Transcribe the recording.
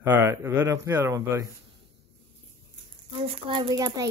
All right, go ahead and open the other one, buddy. I'm just glad we got that.